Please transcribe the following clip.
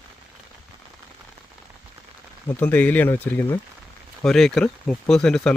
മൊത്തം തേയിലയാണ് വെച്ചിരിക്കുന്നത്. 1 acre 30 cent സ്ഥലം.